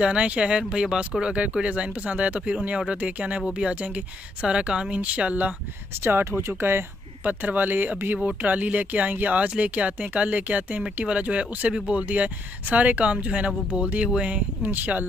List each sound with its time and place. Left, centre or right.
0.0 s speech: right
5.9 s speech: right
7.2 s speech: right
14.3 s speech: right